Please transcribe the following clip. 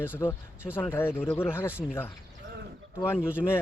위해서도 최선을 다해 노력을 하겠습니다. 또한 요즘에